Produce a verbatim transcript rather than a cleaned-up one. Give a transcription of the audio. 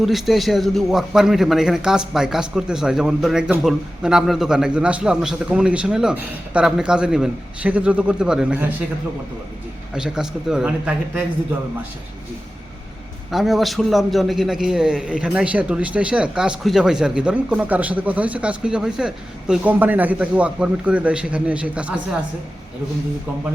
টুরিস্টে এসে যদি ওয়ার্ক পারমিটে, মানে এখানে কাজ পায়, কাজ করতে চায়, যেমন ধরেন এক্সাম্পল, ধরেন আপনার দোকান একজন আসলো, আপনার সাথে কমিউনিকেশন হলো, তার আপনি কাজে নেবেন, সেক্ষেত্রে তো করতে পারে নাকি? হ্যাঁ, সেক্ষেত্রেও করতে পারবে, জি। এসে কাজ করতে পারে। মানে তাকে ট্যাক্স দিতে হবে মাস শেষে, জি। আমি আবার শুনলাম যে অনেকে নাকি এ, এখানে এসে টুরিস্ট এসে কাজ খুঁজে পাইছে আর কি, ধরেন কোনো কারোর সাথে কথা হয়েছে, কাজ খুঁজে পাইছে, তো ওই কোম্পানি নাকি তাকে ওয়ার্ক পারমিট করে দেয়, সেখানে এসে কাজ করতে। আছে আছে, এরকম যদি কোম্পানি।